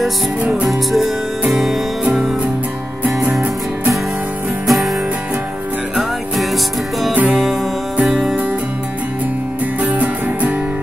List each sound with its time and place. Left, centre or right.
0.4 s music: centre
0.7 s music: centre
3.1 s music: centre
4.6 s music: centre
5.9 s music: centre
9.8 s music: right